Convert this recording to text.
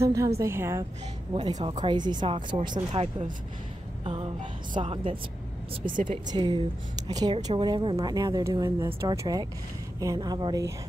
Sometimes they have what they call crazy socks or some type of sock that's specific to a character or whatever. And right now they're doing the Star Trek, and I've already